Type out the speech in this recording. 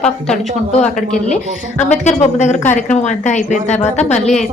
పాపం తడుచుకుంటూ అక్కడికి వెళ్ళి అంబేద్కర్ బొమ్మ దగ్గర కార్యక్రమం అంతా అయిపోయిన తర్వాత మళ్ళీ.